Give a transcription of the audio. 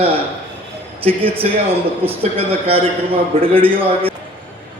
ಚಿಕಿತ್ಸೆಯ ಒಂದು ಪುಸ್ತಕದ ಕಾರ್ಯಕ್ರಮ ಬಿಡುಗಡೆಯೂ ಆಗಿದೆ.